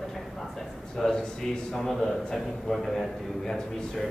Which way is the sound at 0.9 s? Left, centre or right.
Centre.